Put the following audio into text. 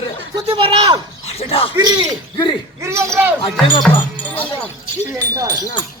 சுத்தி வரான். கிரி. கிரி. கிரி என்றால்? அடேங்கப்பா. கிரி என்றால்